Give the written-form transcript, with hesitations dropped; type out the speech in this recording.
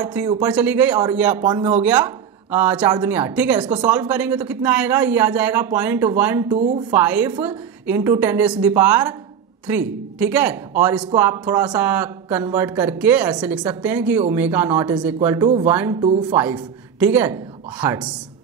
3 ऊपर चली गई और ये अपॉन में हो गया 4 दुनिया, ठीक है। इसको सॉल्व करेंगे तो कितना आएगा, ये आ जाएगा 0.125 into 10 raise to the power 3, ठीक है। और इसको आप थोड़ा सा कन्वर्ट करके ऐसे लिख सकते हैं कि omega naught is equal to 125, ठीक है, हर्ट्स।